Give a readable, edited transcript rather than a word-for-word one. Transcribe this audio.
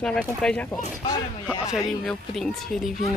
Nós vai comprar e já volto. Olha ali o meu príncipe, ele vindo.